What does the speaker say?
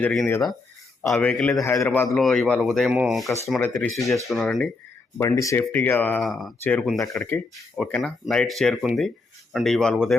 జరిగింది కదా. ఆ వెహికల్ అయితే హైదరాబాద్లో ఇవాళ ఉదయం కస్టమర్ అయితే రిసీవ్ చేసుకున్నారండి. బండి సేఫ్టీగా చేరుకుంది అక్కడికి, ఓకేనా. నైట్ చేరుకుంది. అండ్ ఇవాళ ఉదయం.